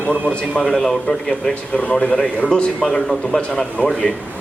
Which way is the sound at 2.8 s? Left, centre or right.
Centre.